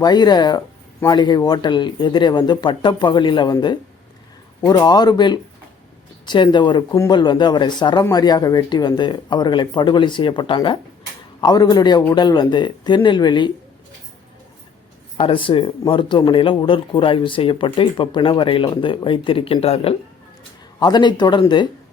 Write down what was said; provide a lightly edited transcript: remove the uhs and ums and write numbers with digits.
வைர மாளிகை ஓட்டல் எதிரே வந்து பட்டப்பகலில் வந்து ஒரு 6 பேர் சேர்ந்த ஒரு கும்பல் வந்து அவரை சரமாரியாக வெட்டி வந்து அவர்களை படுகொலை செய்யப்பட்டாங்க. அவர்களுடைய உடல் வந்து திருநெல்வேலி அரசு மருத்துவமனையில் உடற்கூராய்வு செய்யப்பட்டு இப்போ பிணவரையில் வந்து வைத்திருக்கின்றார்கள். அதனைத் தொடர்ந்து